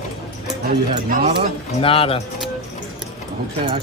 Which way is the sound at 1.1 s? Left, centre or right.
Right.